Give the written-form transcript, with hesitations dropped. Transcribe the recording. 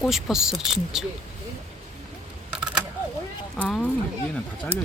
먹고 싶었어, 진짜. 아. 위에는 다 잘려.